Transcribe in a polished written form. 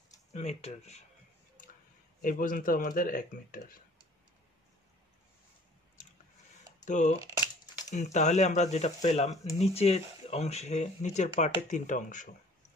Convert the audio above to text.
Metre, এই পর্যন্ত আমাদের 1 মিটার। তো তাহলে আমরা যেটা পেলাম, নিচের অংশে, নিচের পার্টে তিনটা অংশ।